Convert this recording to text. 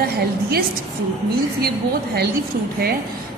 Healthiest fruit means ये बहुत healthy fruit है।